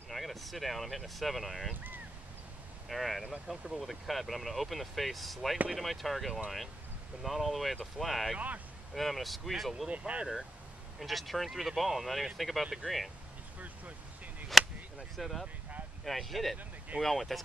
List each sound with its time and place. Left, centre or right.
0.1 s speech: centre
2.9 s speech: centre
9.8 s speech: right
11.0 s speech: centre
13.6 s vehicle: right
14.5 s a sound: centre
15.1 s speech: centre